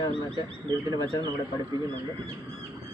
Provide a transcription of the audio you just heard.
എന്നൊക്കെ ദൈവത്തിന്റെ വചനം നമ്മളെ പഠിപ്പിക്കുന്നുണ്ട്.